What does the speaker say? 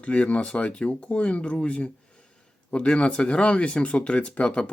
Лір на сайті Ucoin, друзі. 11 грам, 835.